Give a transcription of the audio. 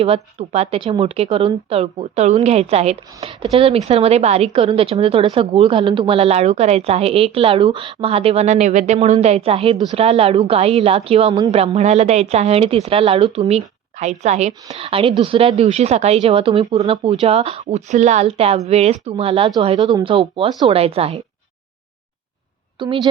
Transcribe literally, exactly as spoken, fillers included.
किंवा तुपात त्याचे मुटके करून तळपू तळून घ्यायचे आहेत. त्याच्यानंतर मिक्सरमध्ये बारीक करून त्याच्यामध्ये थोडंसं गूळ घालून तुम्हाला लाडू करायचा आहे. एक लाडू महादेवांना नैवेद्य म्हणून द्यायचा आहे, दुसरा लाडू गाईला किंवा मग ब्राह्मणाला द्यायचा आहे आणि तिसरा लाडू तुम्ही खायचा आहे. आणि दुसऱ्या दिवशी सकाळी जेव्हा तुम्ही पूर्ण पूजा उचलाल त्यावेळेस तुम्हाला जो आहे तो तुमचा उपवास सोडायचा आहे. तुम्ही जे.